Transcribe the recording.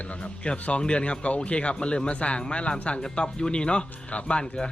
แล้วครับ เกือบ 2 เดือนครับก็โอเคครับมาเริ่มมาสร้างมาลามสร้างกระต๊อบอยู่นี่เนาะ ครับ บ้านก็